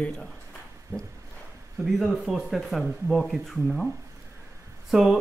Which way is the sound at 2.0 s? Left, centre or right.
Centre.